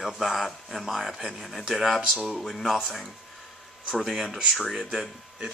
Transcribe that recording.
Of that, in my opinion. It did absolutely nothing for the industry. It